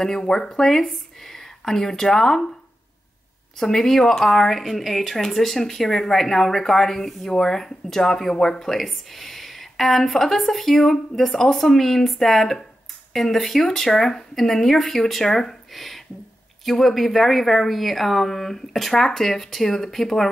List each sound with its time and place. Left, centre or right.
0.0 s speech: centre
3.5 s speech: centre
15.7 s a sound: centre
16.6 s speech: centre